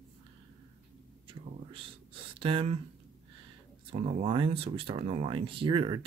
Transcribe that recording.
Draw our stem. It's on the line, so we start on the line here, our